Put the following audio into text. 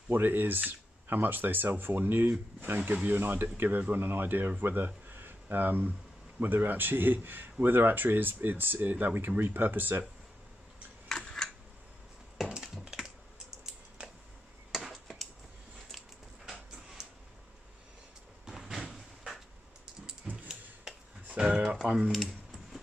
What it is, how much they sell for new, and give you an idea, give everyone an idea of whether actually that we can repurpose it. So I'm